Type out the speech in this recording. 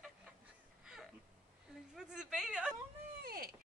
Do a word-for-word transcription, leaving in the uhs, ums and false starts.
Look for the baby. Mommy.